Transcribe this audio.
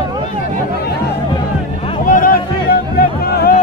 हमारा सीएम कैसा हो?